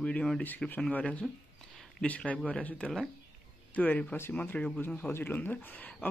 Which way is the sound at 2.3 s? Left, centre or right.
Left.